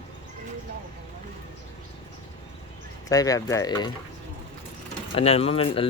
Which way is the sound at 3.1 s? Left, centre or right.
Centre.